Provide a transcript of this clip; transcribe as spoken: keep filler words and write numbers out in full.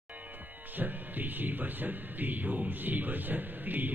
Shakti Shiva Shakti Om Shiva Shakti.